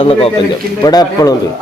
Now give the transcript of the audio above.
കുഴപ്പമില്ല, ഇവിടെ എപ്പോഴും ഉണ്ട്.